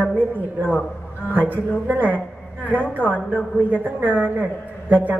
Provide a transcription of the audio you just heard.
ำไม่ผิดหรอกขวัญชนกนั่นแหละ ครั้งก่อนเราคุยกันตั้งนานน่ะเราจำ